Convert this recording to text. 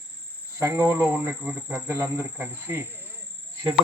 సంఘంలో ఉన్నటువంటి పెద్దలందరూ కలిసి సిద్ధ.